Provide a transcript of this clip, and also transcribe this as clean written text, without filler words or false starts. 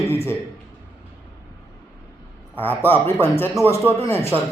લીધી છે. આ તો આપણી પંચાયતનું વસ્તુ હતું ને સરકાર.